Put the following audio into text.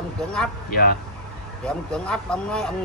Ông trưởng ấp. Dạ. Thì ông trưởng ấp ông nói ông.